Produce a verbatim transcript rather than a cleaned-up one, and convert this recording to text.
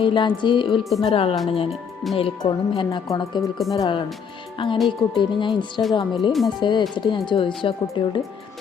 മൈലാഞ്ചി വിൽക്കുന്ന ഒരാളാണ് ഞാൻ. നെയിൽക്കോണും ഹെന്നാക്കോണൊക്കെ വിൽക്കുന്ന ഒരാളാണ്. അങ്ങനെ ഈ കുട്ടീനെ ഞാൻ ഇൻസ്റ്റാഗ്രാമിൽ മെസ്സേജ് അയച്ചിട്ട് ഞാൻ ചോദിച്ചു ആ കുട്ടിയോട്.